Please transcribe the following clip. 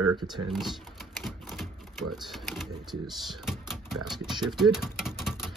Erica 10s, but it is basket shifted.